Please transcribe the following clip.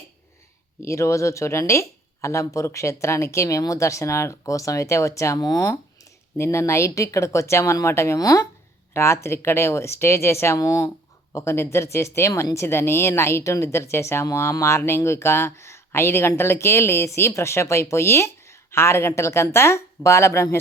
ఈరోజు చూడండి, అలంపూర్ క్షేత్రానికి మేము దర్శనం కోసం అయితే వచ్చాము. నిన్న నైట్ ఇక్కడికి వచ్చామన్నమాట. మేము రాత్రి ఇక్కడే స్టే చేసాము. ఒక నిద్ర చేస్తే మంచిదని నైట్ నిద్ర చేసాము. మార్నింగ్ ఇక 5 గంటలకే లేచి ఫ్రెష్ అప్ అయిపోయి 6 గంటలకంతా బాలబ్రహ్మ.